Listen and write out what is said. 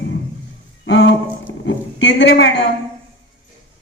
Kendre madam.